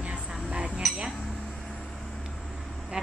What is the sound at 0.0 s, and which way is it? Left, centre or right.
Dishes, right.